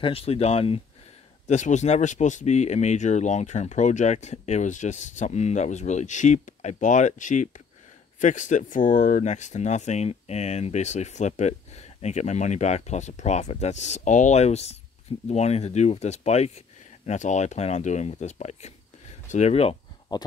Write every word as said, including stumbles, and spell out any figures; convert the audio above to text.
Potentially done. This was never supposed to be a major long-term project. It was just something that was really cheap. I bought it cheap, fixed it for next to nothing, and basically flip it and get my money back plus a profit. That's all I was wanting to do with this bike, and that's all I plan on doing with this bike. So there we go. I'll talk.